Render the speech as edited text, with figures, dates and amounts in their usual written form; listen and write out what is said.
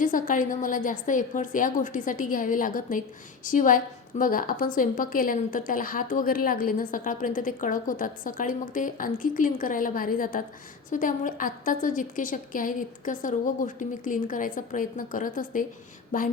सकाळी ना मला जास्त एफर्ट्स या गोष्टीसाठी घ्यावे लागत नाहीत. शिवाय बघा, आपण स्वयंपाक केल्यानंतर त्याला हात वगैरे लागले ना, सकाळपर्यंत ते कडक होतात. सकाळी मग ते आणखी क्लीन करायला भारी जातात. सो त्यामुळे आत्ताचं जितके शक्य आहे तितकं सर्व गोष्टी मी क्लीन करायचा प्रयत्न करत असते. भांडी.